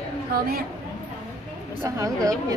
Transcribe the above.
Thơm ha. Có thử được.